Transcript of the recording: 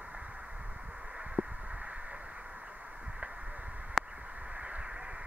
(no speech)